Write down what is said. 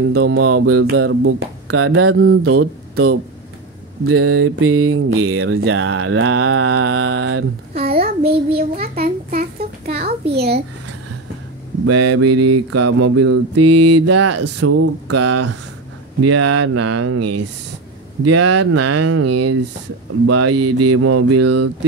Pintu mobil terbuka dan tutup di pinggir jalan. Halo baby buatan tak suka mobil. Baby di mobil tidak suka, dia nangis. Dia nangis. Bayi di mobil.